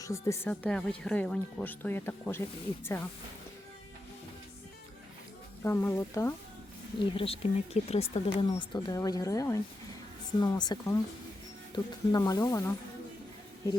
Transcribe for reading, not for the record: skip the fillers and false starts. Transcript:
69 гривень коштує також, як і ця. Та милота. Іграшки м'які 399 гривень з носиком. Тут намальовано.